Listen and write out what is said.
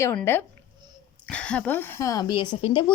ഉണ്ട്. അപ്പം BSFന്റെ.